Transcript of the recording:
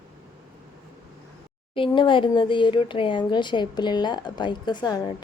പിന്നെ വരുന്നത് ഈ ഒരു ട്രയാങ്കിൾ ഷേപ്പിലുള്ള പൈക്കസ് ആണ് കേട്ടോ.